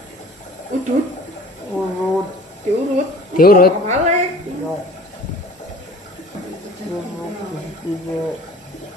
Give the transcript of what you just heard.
Udut. Urut. Diurut. Diurut. Balik. Iya. Urut.